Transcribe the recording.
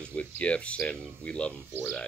with gifts, and we love them for that.